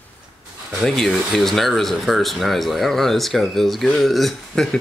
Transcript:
I think he was nervous at first, but now he's like, I don't know, this kind of feels good.